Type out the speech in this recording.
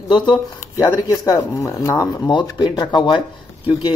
दोस्तों याद रखिए इसका नाम माउथ पेंट रखा हुआ है क्योंकि।